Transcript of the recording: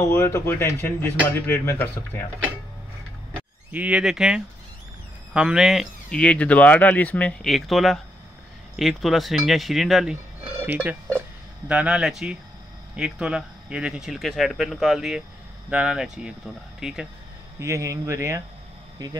हुए तो कोई टेंशन, जिस मर्जी प्लेट में कर सकते हैं आप। ये देखें, हमने ये जदवार डाली इसमें 1 तोला, 1 तोला सरिंजा शीरीन डाली, ठीक है। दाना इलायची 1 तोला, ये देखें छिलके साइड पर निकाल दिए, दाना इलायची 1 तोला, ठीक है। ये हींग बरे हैं, ठीक है।